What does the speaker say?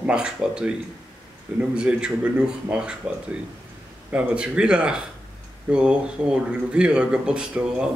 Marschbatterie, den Numm seet scho genuch, Marschbatterie. Ware mer zu Villach, do hu mer d'Gewierer gebotzt do.